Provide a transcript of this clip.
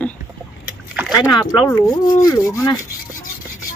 Cái nào lâu lú lú nè.